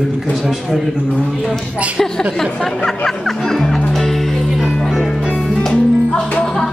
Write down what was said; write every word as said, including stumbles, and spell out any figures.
Because I started on the wrong page.